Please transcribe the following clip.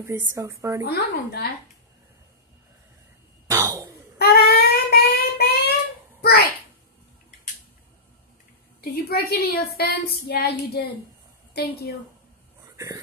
It'd be so funny. I'm not gonna die. Bam, bam, bam. Break! Did you break any offense? Yeah, you did. Thank you.